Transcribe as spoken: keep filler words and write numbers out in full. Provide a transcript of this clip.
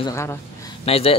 Hướng dẫn khác thôi. Này dễ.